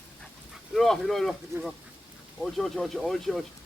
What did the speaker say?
일로 와, 일로 와, 일로 와, 일로 와. 옳지, 옳지, 옳지, 옳지, 옳지.